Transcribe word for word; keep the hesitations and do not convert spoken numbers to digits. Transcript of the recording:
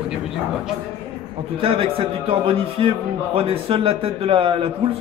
Au début du match. En tout cas, avec cette victoire bonifiée, vous prenez seul la tête de la, la poule.